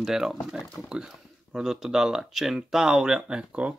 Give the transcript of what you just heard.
Ecco qui, prodotto dalla Centaurea, ecco.